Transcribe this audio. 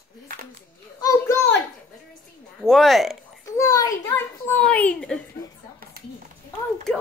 Oh God! What? Blind! I'm blind! Oh God!